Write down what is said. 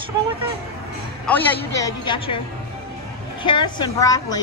With it? Oh yeah, you did. You got your carrots and broccoli.